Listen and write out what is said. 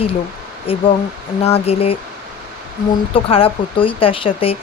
এবং না গেলে মন তো খারাপ হতোই, তার সাথে।